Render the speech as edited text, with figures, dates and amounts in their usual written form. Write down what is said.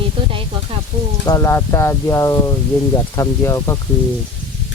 ตัวใดก็ค่ะปู่ ก็ลาตาเดียวยืนหยัดคำเดียวก็คือ